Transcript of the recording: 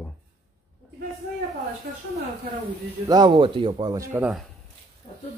У тебя своя палочка, что она караулить идет? Да, вот ее палочка, на. А тут.